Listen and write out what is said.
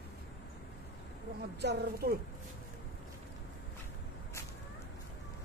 Kurang ajar betul.